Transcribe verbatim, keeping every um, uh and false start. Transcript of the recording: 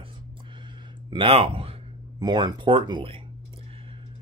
Now, more importantly,